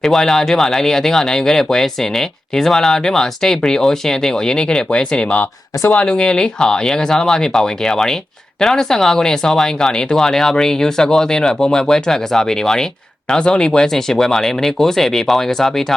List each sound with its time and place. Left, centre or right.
0.0 s speech: centre